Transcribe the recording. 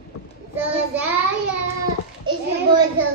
Zodiah. It's your boy.